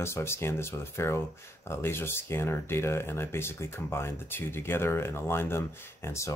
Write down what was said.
So I've scanned this with a Faro laser scanner data, and I basically combined the two together and aligned them. And so